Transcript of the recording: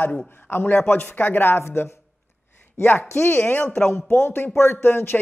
A mulher pode ficar grávida. E aqui entra um ponto importante, a